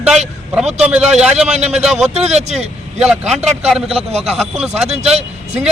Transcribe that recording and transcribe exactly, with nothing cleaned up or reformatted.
ప్రభుత్వం మీద, యాజమాన్యం మీద ఒత్తిడి తెచ్చి ఇలా కాంట్రాక్ట్ కార్మికులకు ఒక హక్కును సాధించాయి. సింగ.